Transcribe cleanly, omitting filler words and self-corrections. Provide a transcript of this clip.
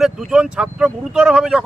দুজন ছাত্র গুরুতরভাবে যখন।